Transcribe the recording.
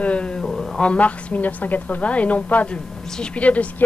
En mars 1980 et non pas, si je puis dire, de ce qui